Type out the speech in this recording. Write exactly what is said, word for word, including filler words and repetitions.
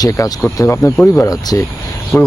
কাজ করতে হবে, আপনার পরিবার আছে।